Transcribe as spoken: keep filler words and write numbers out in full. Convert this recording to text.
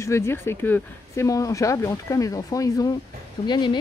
Je veux dire, c'est que c'est mangeable. En tout cas, mes enfants, ils ont, ils ont bien aimé.